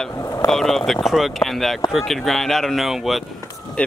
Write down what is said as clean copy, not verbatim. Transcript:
Photo of the crook and that crooked grind. I don't know what, if